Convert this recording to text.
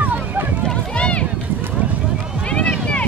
Beni bekle.